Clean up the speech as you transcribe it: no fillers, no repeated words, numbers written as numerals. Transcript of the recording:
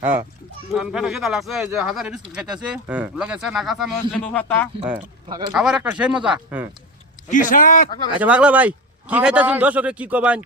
হ্যাঁ। পেটে খিদা লাগছে, এই যে হাজারে বিস্কুট খাইতেছে। লগে না কাঁচা মরিচ, লেবু পাতা। খাবার একটা সেই মজা। কি স্বাদ। আচ্ছা পাগলা ভাই, কি খাইতাছেন? দর্শকের কি কবান?